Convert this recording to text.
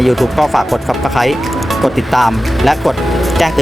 YouTube ก็ฝากกด Subscribe กดติดตาม และกดแจ้งเตือน